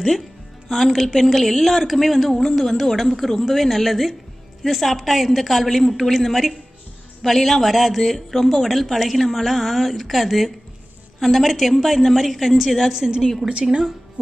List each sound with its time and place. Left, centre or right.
0.7 s a woman's voice: centre
12.9 s a woman's voice: right